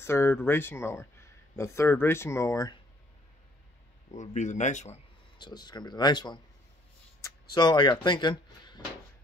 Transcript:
Third racing mower. The third racing mower would be the nice one. So this is going to be the nice one. So I got thinking.